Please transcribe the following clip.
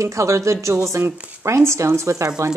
Color the jewels and rhinestones with our blend.